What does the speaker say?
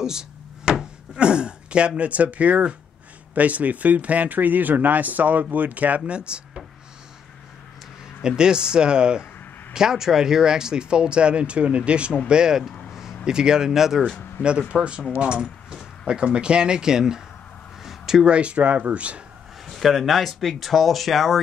Cabinets up here, basically a food pantry. These are nice solid wood cabinets. And this couch right here actually folds out into an additional bed if you got another person along, like a mechanic and two race drivers. Got a nice big tall shower.